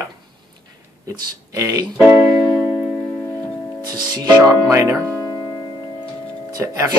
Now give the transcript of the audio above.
It's A to C sharp minor to F.